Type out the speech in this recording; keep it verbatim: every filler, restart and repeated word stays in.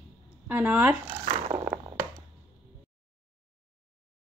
अनार।